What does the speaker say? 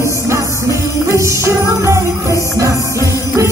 Christmas, we wish you a Merry Christmas. We